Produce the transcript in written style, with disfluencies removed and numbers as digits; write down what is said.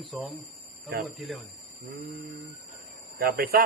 2 กับงวดที่แล้วนี่ ก็ไปซ่อม